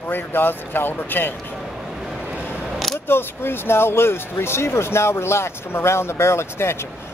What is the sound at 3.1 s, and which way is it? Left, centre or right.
Speech, left.